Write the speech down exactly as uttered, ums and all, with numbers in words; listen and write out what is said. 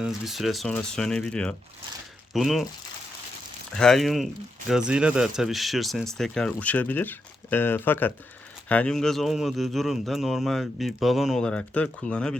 Bir süre sonra sönebiliyor. Bunu helyum gazıyla da tabii şişirseniz tekrar uçabilir. E, fakat helyum gazı olmadığı durumda normal bir balon olarak da kullanabilirsiniz.